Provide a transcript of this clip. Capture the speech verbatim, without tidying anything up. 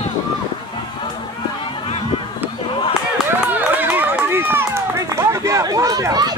Bora, Biel, bora, Biel!